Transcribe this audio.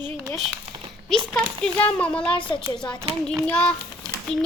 Junior. Whiskas güzel mamalar satıyor zaten. Dünya.